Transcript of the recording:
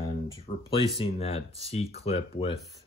And replacing that C-clip with